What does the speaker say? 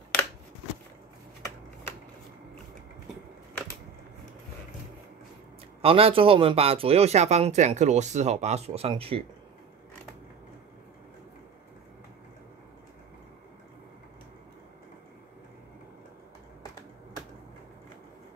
好，那最后我们把左右下方这两颗螺丝把它锁上去。